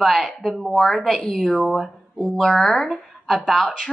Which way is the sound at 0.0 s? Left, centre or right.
Centre.